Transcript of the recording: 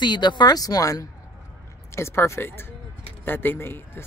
See, the first one is perfect that they made.